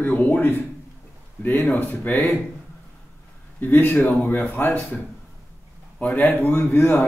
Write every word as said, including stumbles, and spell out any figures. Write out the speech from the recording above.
Vi roligt læne os tilbage i vished om at være frelste, og at alt uden videre.